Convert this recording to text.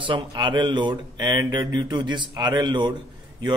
Some RL load, and due to this RL load, your